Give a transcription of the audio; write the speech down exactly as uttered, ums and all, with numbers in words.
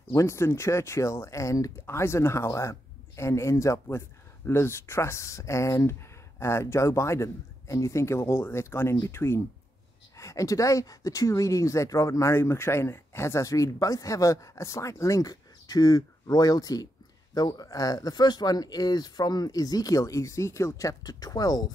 Winston Churchill and Eisenhower, and ends up with Liz Truss and uh, Joe Biden. And you think of all that's gone in between. And today, the two readings that Robert Murray M'Cheyne has us read both have a, a slight link to royalty. The, uh, the first one is from Ezekiel, Ezekiel chapter twelve.